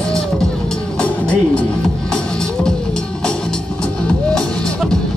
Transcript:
Hey.